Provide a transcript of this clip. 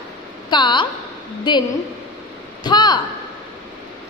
का दिन था।